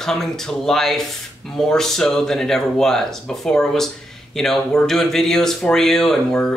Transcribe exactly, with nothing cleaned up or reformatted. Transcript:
Coming to life more so than it ever was. Before it was, you know, we're doing videos for you and we're,